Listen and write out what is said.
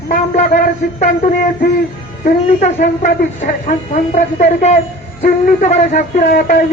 মামলা করার সিদ্ধান্ত নিয়েছি। চিহ্নিত সন্ত্রাসীদেরকে চিহ্নিত করে শাস্তির আওতায়।